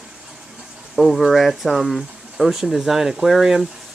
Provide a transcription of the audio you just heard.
over at Ocean Design Aquarium.